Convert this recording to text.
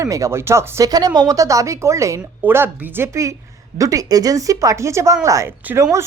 Mega বৈঠক। সেখানে মমতা দাবি করলেন, ওরা বিজেপি দুটি এজেন্সি পাঠিয়েছে বাংলায়। তৃণমূল।